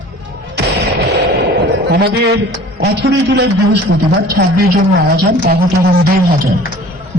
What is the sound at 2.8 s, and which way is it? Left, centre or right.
A woman's voice, right.